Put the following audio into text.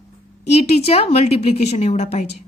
ई टीच्या मल्टिप्लिकेशन एवढा पाहिजे.